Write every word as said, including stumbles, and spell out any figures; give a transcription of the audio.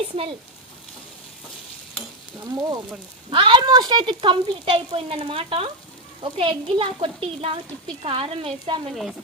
Smell అమ్మో, almost అయితే complete అయిపోయింది అనమాట. ఒక ఎగ్ ఇలా కొట్టి ఇలా తిప్పి కారం వేసామని.